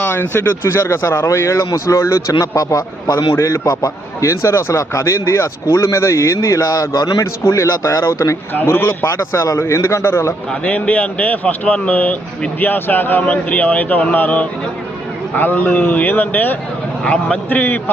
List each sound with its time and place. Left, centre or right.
0.0 s speech: left
1.3 s speech: left
3.3 s speech: left
8.6 s speech: left
9.0 s a man's voice: left
10.7 s speech: left
17.1 s a man's voice: left
17.5 s speech: left